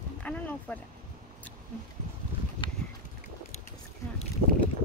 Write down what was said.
I don't know what.